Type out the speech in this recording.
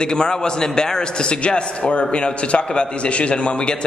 The Gemara wasn't embarrassed to suggest or to talk about these issues, and when we get to